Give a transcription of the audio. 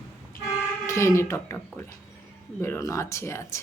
খেয়ে নে top top করে, বেরোনো আছে আছে।